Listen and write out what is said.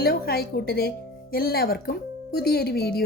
Hello hi കൂട്ടരെ, എല്ലാവർക്കും പുതിയൊരു വീഡിയോ.